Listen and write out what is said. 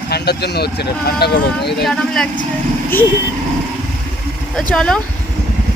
ঠান্ডার জন্য হচ্ছে এটা, ঠান্ডা গরম। কি আরাম লাগছে। তো চলো।